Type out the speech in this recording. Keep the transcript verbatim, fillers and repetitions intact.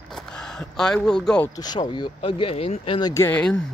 I will go to show you again and again.